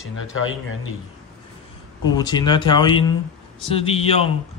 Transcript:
琴的调音原理，古琴的调音是利用。